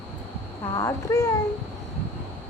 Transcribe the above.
രാത്രിയായി.